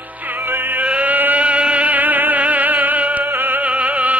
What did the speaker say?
Lei.